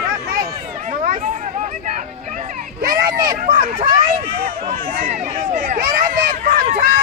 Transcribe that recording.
Nice. Get in there, Fontaine! Get in there, Fontaine!